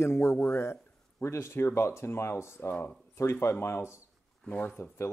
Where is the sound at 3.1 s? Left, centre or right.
Left.